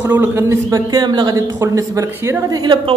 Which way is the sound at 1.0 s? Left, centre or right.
Right.